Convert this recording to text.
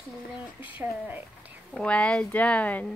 Clean shirt. Well done.